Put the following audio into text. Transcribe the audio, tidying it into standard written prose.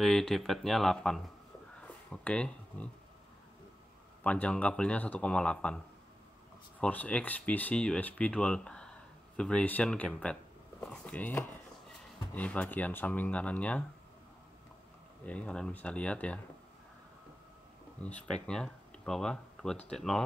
D-pad-nya 8. Oke, ini panjang kabelnya 1,8. Force X PC USB dual vibration gamepad. Oke, ini bagian samping kanannya. Oke, kalian bisa lihat ya. Ini speknya di bawah 2.0.